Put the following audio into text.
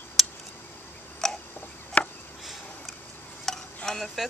On the 5th.